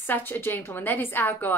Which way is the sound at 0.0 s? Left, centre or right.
Left.